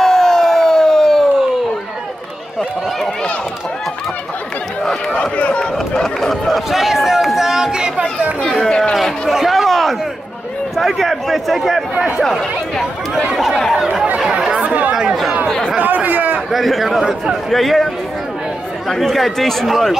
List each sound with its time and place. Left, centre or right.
0.0 s siren: centre
5.1 s a sound: left
6.0 s chatter: centre
6.7 s chatter: centre
8.6 s a sound: centre
8.9 s a sound: centre
10.8 s a man's voice: centre
14.4 s chatter: right
15.8 s chatter: right
16.5 s speech: centre
18.9 s speech: centre